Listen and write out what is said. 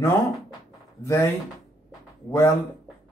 No, they will.